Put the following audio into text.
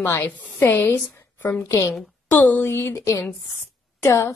My face from getting bullied and stuff.